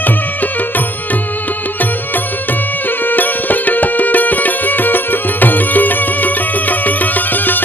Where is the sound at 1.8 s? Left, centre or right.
Left.